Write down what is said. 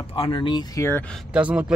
Underneath here, doesn't look like